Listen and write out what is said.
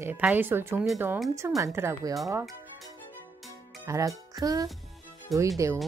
네, 바이솔 종류도 엄청 많더라고요. 아라크, 로이데움.